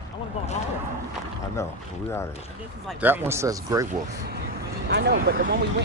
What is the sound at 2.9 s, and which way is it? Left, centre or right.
Speech, centre.